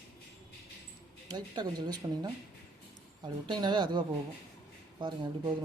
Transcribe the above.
லைட்டாக கொஞ்சம் லூஸ் பண்ணிங்கன்னா அப்படி விட்டிங்கனாவே அதுவாக போகும். பாருங்கள் எப்படி போகுது.